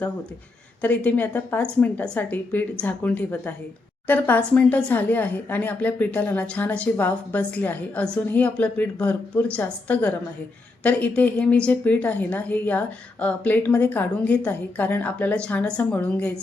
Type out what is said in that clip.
होते. तर इथे मी आता 5 मिनिटासाठी पीठ झाकून ठेवत आहे. तर 5 मिनटं झाले आहे आणि आपल्या पिठाला ना छान अशी वाफ बसली आहे. अजूनही आपलं पीठ भरपूर जास्त गरम आहे. तर इथे हे मी जे पीठ आहे ना, हे या प्लेटमध्ये काढून घेत आहे, कारण आपल्याला छान असं मळून घ्यायचं.